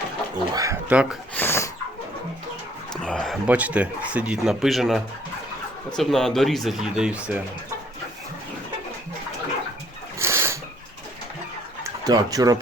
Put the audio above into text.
О, так. Бачите, сидить напижена. Оце б треба дорізати її, да і все. Так, вчора.